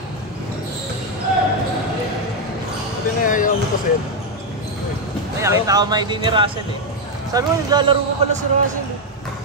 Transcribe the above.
Tinayaya mo to, Seth. Ay, nakita ko may ni Russell eh. Sabi ko, naglalaro ko pala si Russell eh.